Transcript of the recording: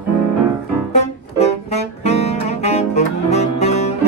(no speech)